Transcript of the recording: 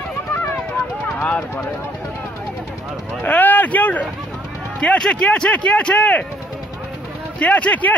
আর কেউ কে আছে? কে আছে? কে আছে? কে আছে? কে?